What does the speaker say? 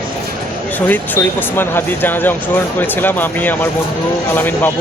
শহীদ শরীফ ওসমান হাদির জানাজায় অংশগ্রহণ করেছিলাম আমি, আমার বন্ধু আলামিন বাবু।